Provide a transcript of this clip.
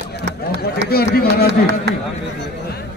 दे दो अर्जी महाराज जी।